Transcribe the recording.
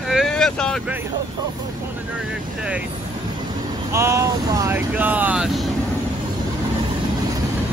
That's how great earlier today. Oh my gosh.